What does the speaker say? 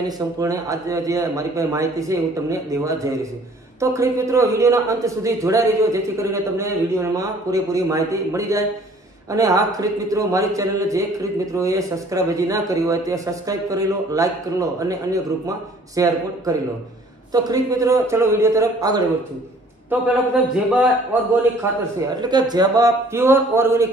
એની સંપૂર્ણ આજે જે મારી પાસે માહિતી છે એ હું તમને દેવા જઈ રહ્યો છું. તો ખેડૂત મિત્રો, વિડીયોના અંત સુધી જોડાઈ રહેજો, જેથી કરીને તમને વિડીયોમાં પૂરેપૂરી માહિતી મળી જાય. અને આ ખેડૂત મિત્રો, મારી ચેનલને જે ખેડૂત મિત્રોએ સબસ્ક્રાઈબ હજી ના કરી હોય તે સબસ્ક્રાઈબ કરી લો, લાઇક કરી લો અને અન્ય ગ્રુપમાં શેર પણ કરી લો. તો ખેડૂત મિત્રો, ચલો વિડીયો તરફ આગળ વધશું. તો પહેલાં પ્રથમ જેબા ઓર્ગોનિક ખાતર છે, એટલે કે જેબા પ્યોર ઓર્ગોનિક.